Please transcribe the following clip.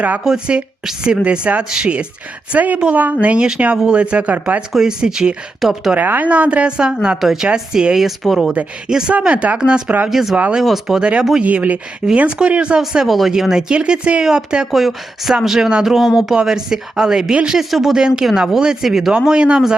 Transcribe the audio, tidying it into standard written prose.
Ракоці, 76. Це і була нинішня вулиця Карпатської Січі, тобто реальна адреса на той час цієї споруди. І саме так насправді звали господаря будівлі. Він, скоріш за все, володів не тільки цією аптекою, сам жив на другому поверсі, але й більшістю будинків на вулиці, відомої нам за